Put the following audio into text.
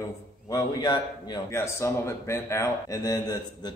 Well, we got, you know, got some of it bent out, and then the